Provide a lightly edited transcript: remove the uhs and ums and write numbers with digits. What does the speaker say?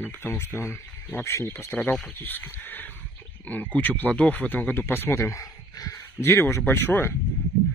Потому что он вообще не пострадал практически. Куча плодов в этом году, посмотрим. Дерево уже большое.